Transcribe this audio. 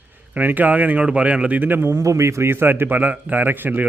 കാരണം എനിക്കാകെ നിങ്ങളോട് പറയാനുള്ളത്, ഇതിന്റെ മുമ്പും ഈ ഫ്രീസാറ്റ് പല ഡയറക്ഷനിൽ